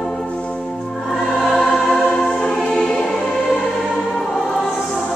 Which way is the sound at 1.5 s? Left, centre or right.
Centre.